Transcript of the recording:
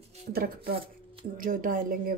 अदरक पर जो डालेंगे।